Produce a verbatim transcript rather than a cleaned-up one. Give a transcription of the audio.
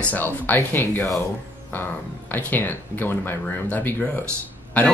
Myself, I can't go. Um, I can't go into my room. That'd be gross. I don't.